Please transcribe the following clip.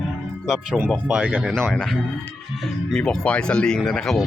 รับชมบอกไฟกันหน่อยนะ มีบอกไฟสลิงเลยนะครับผม